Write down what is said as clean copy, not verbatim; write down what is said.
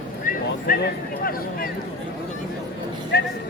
Pantolon.